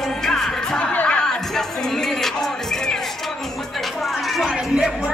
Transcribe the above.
God. I deaf many artists that been struggling with their pride. Try to network.